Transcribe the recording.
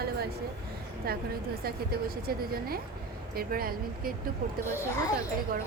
ভালোবাসে। তো এখন ওই ধোসা খেতে বসেছে দুজনে। এরপর অ্যালভিনকে একটু পড়তে বসাবো, তরকারি গরম।